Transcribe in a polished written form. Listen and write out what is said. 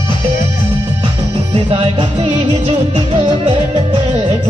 ᱥᱮᱫᱟᱭ ᱜᱟᱛᱮ ᱦᱤᱡᱩᱜ ᱛᱤᱧᱟᱹ ᱢᱮᱱᱛᱮ᱾